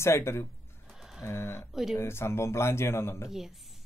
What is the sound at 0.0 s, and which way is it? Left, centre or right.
Speech, left.